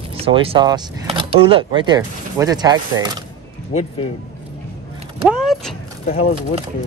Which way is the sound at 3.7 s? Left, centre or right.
Centre.